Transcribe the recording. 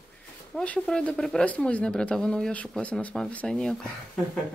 Nu, aš jau pradedu priprast muitinę prie tavo naujos šukuosenos, man visai nieko.